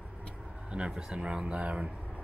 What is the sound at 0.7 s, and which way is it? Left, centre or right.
Speech, right.